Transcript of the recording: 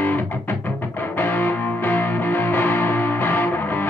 (no speech)